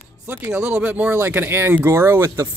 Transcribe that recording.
It's looking a little bit more like an Angora with the